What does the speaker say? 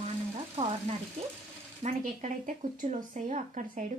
సమానంగా కార్నర్కి మనకి ఎక్కడైతే కుచ్చులు వస్తాయో అక్కడ సైడ్.